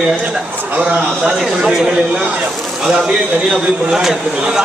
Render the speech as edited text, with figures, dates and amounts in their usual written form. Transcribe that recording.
அவர் சாதிக்க வேண்டிய எல்லாம் அதை அப்படியே தனியாக அப்படியே பண்ணலாம், எடுத்துக்கலாம்.